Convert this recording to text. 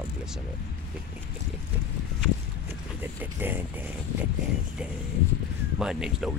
Bless her. My name's Low.